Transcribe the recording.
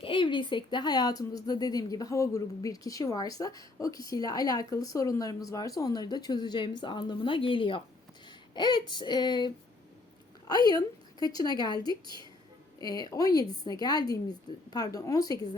Evliysek de hayatımızda dediğim gibi hava grubu bir kişi varsa o kişiyle alakalı sorunlarımız varsa onları da çözeceğimiz anlamına geliyor. Evet, ayın kaçına geldik? 17'sine geldiğimizde, pardon 18'ine.